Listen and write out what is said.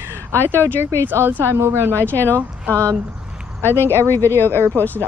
I throw jerkbaits all the time over on my channel. I think every video I've ever posted